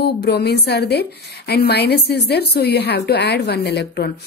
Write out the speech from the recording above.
Bromines are there and minus is there, so you have to add 1 electron.